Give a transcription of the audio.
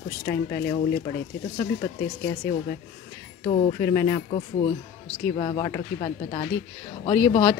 कुछ टाइम पहले ओले पड़े थे तो सभी पत्ते इसके ऐसे हो गए। तो फिर मैंने आपको उसकी वाटर की बात बता दी। और ये बहुत